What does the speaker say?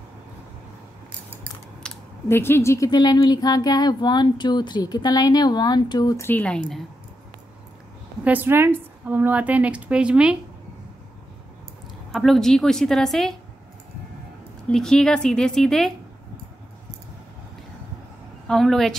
देखिए जी कितने लाइन में लिखा गया है, 1 2 3। कितना लाइन है, 1 2 3 लाइन है। ओके स्टूडेंट्स, अब हम लोग आते हैं नेक्स्ट पेज में। आप लोग जी को इसी तरह से लिखिएगा सीधे सीधे। अब हम लोग एच।